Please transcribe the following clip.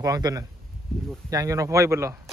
ของตัวนั้น ยางยนต์พลอยเบิดเหรอ